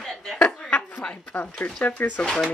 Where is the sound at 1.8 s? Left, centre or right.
Left.